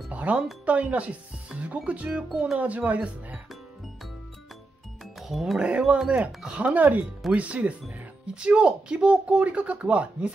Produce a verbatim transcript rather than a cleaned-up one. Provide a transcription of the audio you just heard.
バランタインらしいすごく重厚な味わいですね。これはね、かなり美味しいですね。一応希望小売価格は。